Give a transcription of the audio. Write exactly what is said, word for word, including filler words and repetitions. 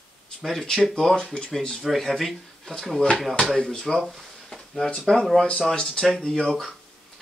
It's made of chipboard, which means it's very heavy. That's going to work in our favour as well. Now it's about the right size to take the yoke.